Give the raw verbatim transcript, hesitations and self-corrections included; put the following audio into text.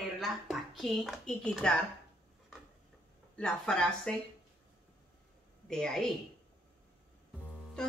Aquí y quitar la frase de ahí.